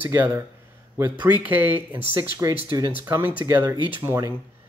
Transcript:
Together, with pre-K and sixth grade students coming together each morning.